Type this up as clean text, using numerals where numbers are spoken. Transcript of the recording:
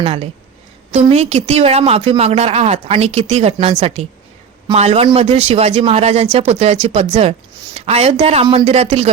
म्हणाले, तुम्ही किती वेळा माफी मागणार आहात आणि किती घटनांसाठी? मालवणमधील शिवाजी महाराजांच्या पुतळ्याची पडझड, अयोध्या राम मंदिरातील.